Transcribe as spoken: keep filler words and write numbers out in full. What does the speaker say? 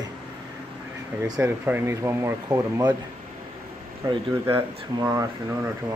Like I said, it probably needs one more coat of mud. Probably do that tomorrow afternoon or tomorrow.